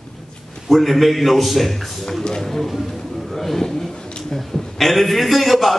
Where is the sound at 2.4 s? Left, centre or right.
Centre.